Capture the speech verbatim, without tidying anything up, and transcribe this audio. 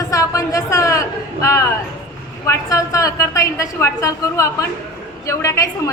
जसं आपण जसं अ, वाटचाल चा- करता येईल तशी वाटचाल करू आपण. जेवढ्या काही समस्या.